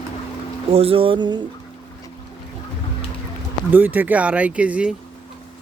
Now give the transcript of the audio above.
ওজন 2 থেকে 2.5 কেজি।